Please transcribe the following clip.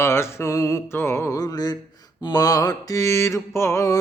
বাসন্তলের মাটির।